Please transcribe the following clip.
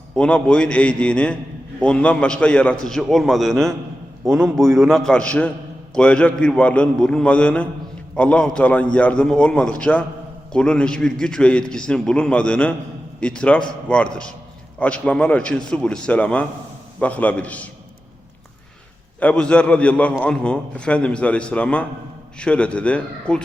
Ona boyun eğdiğini, ondan başka yaratıcı olmadığını, onun buyruğuna karşı koyacak bir varlığın bulunmadığını, Allah-u Teala'nın yardımı olmadıkça kulun hiçbir güç ve yetkisinin bulunmadığını itiraf vardır. Açıklamalar için Subul-i Selam'a bakılabilir. Ebu Zer radıyallahu anhu Efendimiz Aleyhisselam'a şöyle dedi.